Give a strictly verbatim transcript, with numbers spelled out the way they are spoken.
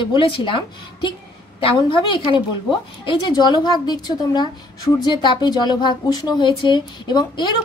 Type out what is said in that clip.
বলেছিলাম, ঠিক তেমনভাবে এখানে বলবো। এই যে জলভাগ দেখছো তোমরা, সূর্যের তাপে জলভাগ উষ্ণ হয়েছে এবং এর।